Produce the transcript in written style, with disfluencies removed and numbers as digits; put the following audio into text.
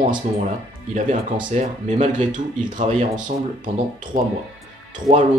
À ce moment-là, il avait un cancer, mais malgré tout, ils travaillèrent ensemble pendant 3 mois. 3 longs